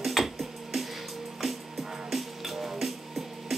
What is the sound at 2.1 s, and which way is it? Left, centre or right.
Music, centre.